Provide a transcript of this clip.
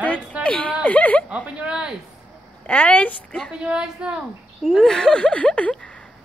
Eric, turn around. Open your eyes. Eric. Open your eyes now.